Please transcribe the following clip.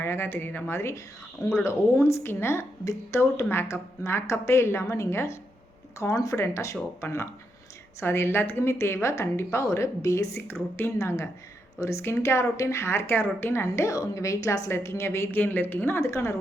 அழகாக தெரிகிற மாதிரி உங்களோட ஓன் ஸ்கின்னை வித்தவுட் மேக்கப்பே இல்லாமல் நீங்கள் கான்ஃபிடெண்ட்டாக ஷோ அப் பண்ணலாம். ஸோ அது எல்லாத்துக்குமே தேவை கண்டிப்பாக ஒரு பேசிக் ரொட்டீன் தாங்க. ஒரு skin care routine, hair care routine and உங்கள் வெயிட் லாஸில் இருக்கீங்க, வெயிட் கெயினில் இருக்கீங்கன்னா அதுக்கான.